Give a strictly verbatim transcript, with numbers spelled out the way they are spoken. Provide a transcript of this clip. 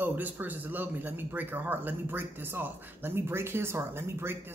Oh, this person's in love with me. Let me break her heart. Let me break this off. Let me break his heart. Let me break this.